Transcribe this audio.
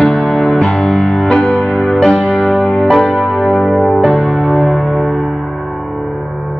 (no speech)